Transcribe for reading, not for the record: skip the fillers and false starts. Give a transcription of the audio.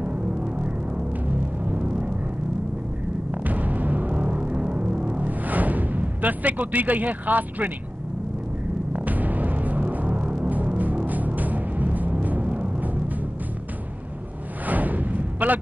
दस्ते को दी गई है खास ट्रेनिंग। पलक।